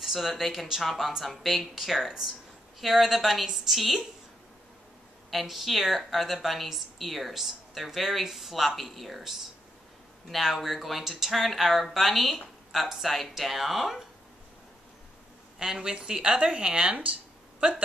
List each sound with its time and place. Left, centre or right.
0.0 s a woman's voice: centre
5.3 s a woman's voice: centre
15.6 s speech: centre